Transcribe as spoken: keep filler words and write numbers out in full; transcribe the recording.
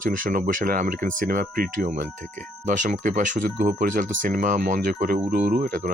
উনিশশো নব্বই সালের American cinema pretty woman থেকে। দশে মুক্তি পায় সুজিত গুহ পরিচালিত সিনেমা মঞ্জে করে উড়ু উড়ু, এটা।